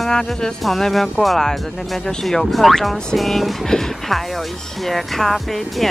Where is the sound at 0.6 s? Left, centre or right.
Centre.